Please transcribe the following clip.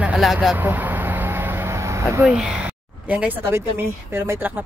Ng alaga ko. Agoy. Yan guys, natawid kami. Pero may truck na.